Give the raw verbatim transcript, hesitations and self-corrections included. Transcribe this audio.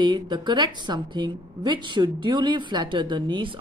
The correct something which should duly flatter the needs.